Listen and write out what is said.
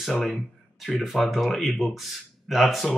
Selling $3 to $5 ebooks. That's all.